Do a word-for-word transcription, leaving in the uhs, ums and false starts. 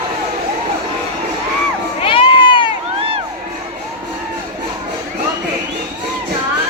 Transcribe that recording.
Okay, చాలా.